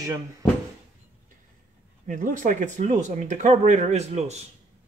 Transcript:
It looks like it's loose. I mean, the carburetor is loose.